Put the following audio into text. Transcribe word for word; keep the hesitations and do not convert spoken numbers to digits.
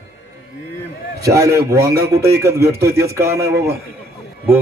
चाले भोंगा कुठे एकच भेटतोय तेच कळा नाही बाबा.